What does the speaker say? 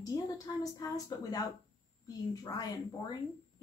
Idea that time has passed, but without being dry and boring.